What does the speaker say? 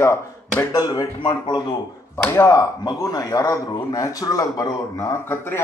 ಬೆಡ್ಡಲ್ಲಿ vet ಮಾಡ್ಕೊಳ್ಳೋದು ಭಯ. ಮಗುನ ಯಾರಾದರೂ ನ್ಯಾಚುರಲ್ ಆಗಿ ಬರೋರ್ನ ಕತ್ತರಿ.